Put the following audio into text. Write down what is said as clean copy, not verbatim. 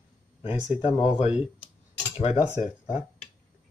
Uma receita nova aí, que vai dar certo, tá?